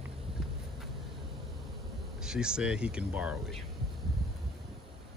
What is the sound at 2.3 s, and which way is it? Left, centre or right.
Speech, centre.